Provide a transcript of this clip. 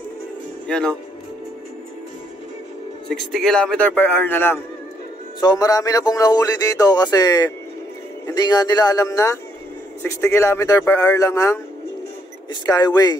Yan o. 60 km per hour na lang. So marami na pong nahuli dito kasi hindi nga nila alam na 60 km per hour lang ang Skyway.